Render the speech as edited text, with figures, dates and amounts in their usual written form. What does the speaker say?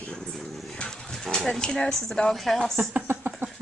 Didn't you know this is a dog's house?